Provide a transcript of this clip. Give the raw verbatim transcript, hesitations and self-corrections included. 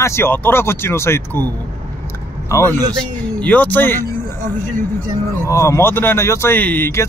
काँसी हतौराको चिनो सहितको। आउनुहोस्, यो चाहिँ मदन होइन, यो चाहिँ के।